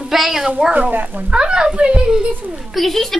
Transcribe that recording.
Bag in the world. That one. I'm opening this one. Because he's the